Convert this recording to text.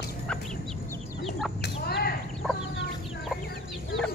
(no speech)